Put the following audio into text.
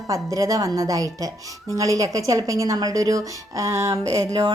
ഭദ്രത വന്നതായിട്ട് നിങ്ങളിലൊക്കെ ചിലപ്പോൾ ഇങ്ങനെ നമ്മളുടെ ഒരു